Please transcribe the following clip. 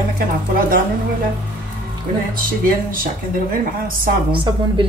ما كنعرفوا لا دانون ولا هادشي ديال النشا، كنديرو غير مع الصابون. صابون.